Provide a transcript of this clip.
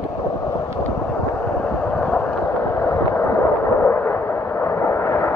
(no speech)